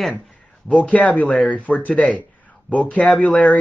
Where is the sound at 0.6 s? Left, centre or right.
Left.